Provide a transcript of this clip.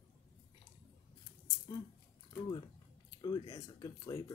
Ooh, it has a good flavor.